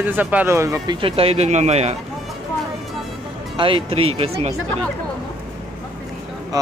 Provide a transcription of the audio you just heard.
Sa parol, mag-picture tayo dun mamaya. Ay, tree, Christmas tree.